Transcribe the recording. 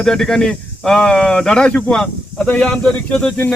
त्या ठिकाणी धडा शिकवा. आता हे आमचं रिक्षाचं चिन्ह.